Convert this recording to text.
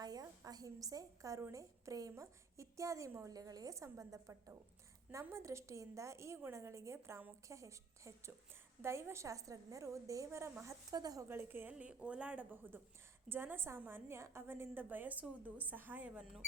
ನ್ಯಾಯ, ಅಹಿಂಸೆ, ಕರುಣೆ, ಪ್ರೇಮ ಇತ್ಯಾದಿ ಮೌಲ್ಯಗಳಿಗೆ ಸಂಬಂಧಪಟ್ಟವು. ನಮ್ಮ ದೃಷ್ಟಿಯಿಂದ ಈ ಗುಣಗಳಿಗೆ ಪ್ರಾಮುಖ್ಯ ಹೆಚ್ಚು. ದೈವಶಾಸ್ತ್ರಜ್ಞರು ದೇವರ ಮಹತ್ವದ ಹೊಗಳಿಕೆಯಲ್ಲಿ ಓಲಾಡಬಹುದು. ಜನಸಾಮಾನ್ಯ ಅವನಿಂದ ಬಯಸುವುದು ಸಹಾಯವನ್ನು.